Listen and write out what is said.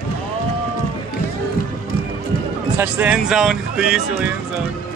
Touch the end zone, the UCLA end zone.